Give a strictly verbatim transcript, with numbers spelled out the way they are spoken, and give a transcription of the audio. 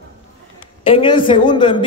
En el segundo envío.